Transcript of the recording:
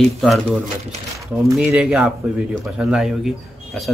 तो हर दौर में। तो उम्मीद है कि आपको वीडियो पसंद आई होगी।